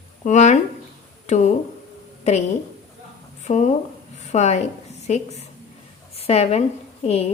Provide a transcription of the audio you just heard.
1 2 3 4 5 6 7 8.